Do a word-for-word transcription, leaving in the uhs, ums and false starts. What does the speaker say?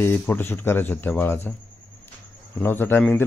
Photoshoot करायचं होतं त्या बाळाचं. नऊचा टायमिंग दिला.